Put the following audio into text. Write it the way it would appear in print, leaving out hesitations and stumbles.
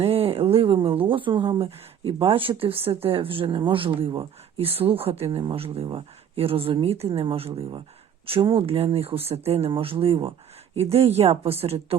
Гнилими лозунгами, і бачити все те вже неможливо, і слухати неможливо, і розуміти неможливо. Чому для них усе те неможливо? І де я посеред того?